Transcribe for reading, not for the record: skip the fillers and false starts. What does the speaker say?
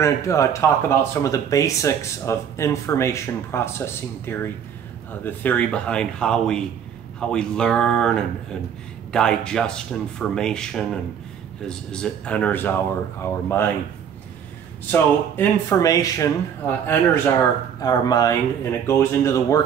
Going to talk about some of the basics of information processing theory, the theory behind how we learn and digest information and as it enters our mind. So information enters our mind and it goes into the